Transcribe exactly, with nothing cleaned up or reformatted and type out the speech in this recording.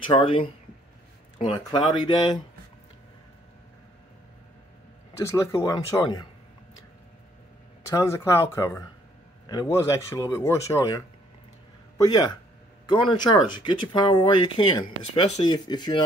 Charging on a cloudy day. Just look at what I'm showing you. Tons of cloud cover. And it was actually a little bit worse earlier. But yeah, go on and charge. Get your power while you can, especially if, if you're not.